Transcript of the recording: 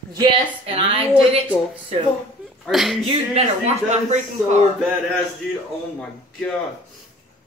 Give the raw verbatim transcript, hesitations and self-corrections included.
Yes, and I did it. What the So fuck? Are you serious, you better dude? That wash my is so freaking car. badass, dude. Oh my god.